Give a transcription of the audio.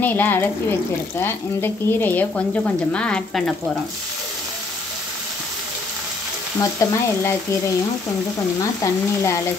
தண்ணியில் அலசி வச்சுருக்க இந்த கீரையை கொஞ்சம் கொஞ்சமாக ஆட் பண்ண போகிறோம். மொத்தமாக எல்லா கீரையும் கொஞ்சம் கொஞ்சமாக தண்ணியில் அலசி.